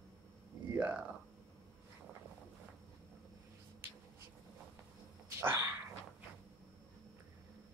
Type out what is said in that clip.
Yeah.